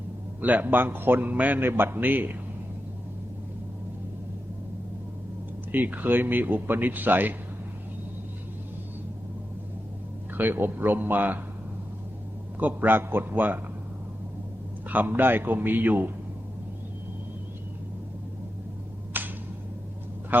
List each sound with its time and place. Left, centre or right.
0.4 s a man's voice: right
5.7 s a man's voice: right
10.3 s a man's voice: right
12.5 s a man's voice: right
14.8 s a man's voice: right
19.1 s a sound: right
20.3 s speech: right